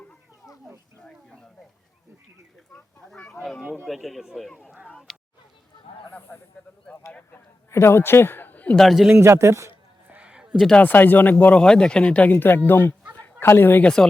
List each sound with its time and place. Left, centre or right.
2.7 s speech: centre
5.1 s a sound: centre
6.1 s speech: left
7.7 s a man's voice: left
8.7 s speech: centre
9.1 s a man's voice: right
10.1 s a sound: centre
10.5 s speech: centre
10.8 s speech: left
11.6 s speech: centre; by 12.9 s left
13.1 s chicken: left
13.8 s speech: centre